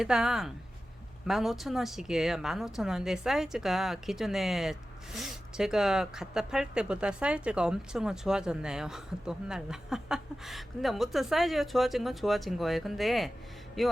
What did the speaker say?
개당 15,000원씩이에요. 15,000원인데 사이즈가 기존에 제가 갖다 팔 때보다 사이즈가 엄청 좋아졌네요. 또 혼날라. 근데 아무튼 사이즈가 좋아진 건 좋아진 거예요. 근데 이